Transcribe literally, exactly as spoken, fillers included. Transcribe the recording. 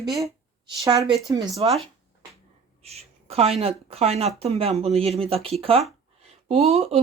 Bir şerbetimiz var. Kaynat, kaynattım ben bunu yirmi dakika. Bu.